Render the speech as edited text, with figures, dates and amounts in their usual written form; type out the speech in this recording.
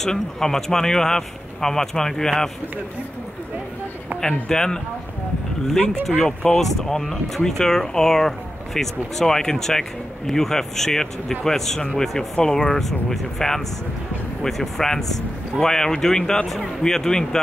How much money you have, how much money do you have, and then link to your post on Twitter or Facebook, so I can check you have shared the question with your followers or with your fans, with your friends. Why are we doing that? We are doing that.